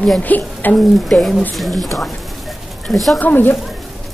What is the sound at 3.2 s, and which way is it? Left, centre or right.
Speech, left.